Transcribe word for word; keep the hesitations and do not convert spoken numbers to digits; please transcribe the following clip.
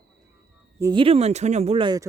이 이름은 전혀 몰라요.